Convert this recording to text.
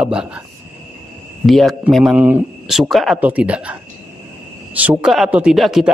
Dia memang suka atau tidak? Suka atau tidak kita.